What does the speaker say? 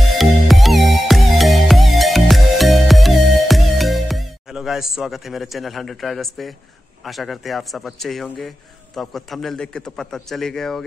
Hello guys, स्वागत है मेरे चैनल 100 राइडर्स पे। आशा करते हैं आप सब अच्छे ही होंगे। तो आपको थंबनेल देख के तो पता चल ही गया होगा।